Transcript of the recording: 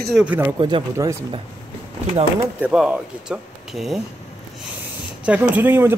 실제적으로 불이 나올 건지 한번 보도록 하겠습니다. 불이 나오면 대박이겠죠? 오케이. 자, 그럼 조종기 먼저.